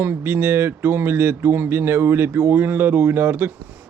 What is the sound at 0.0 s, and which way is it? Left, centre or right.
Speech, right.